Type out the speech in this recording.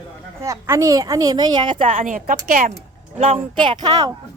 แซ่บ อันนี้ไม่ยังจ้ะอันนี้กับแกล้มลองแก่ข้าว